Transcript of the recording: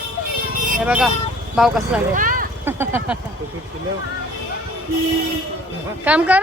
हे बघा भाऊ कसं झाले. काम कर.